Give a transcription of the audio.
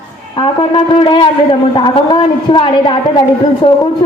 ఆకొన్న క్రూడై అమృతము తాకంగా నిచ్చివాడే దాత దరిద్రుడు సోకూర్చు.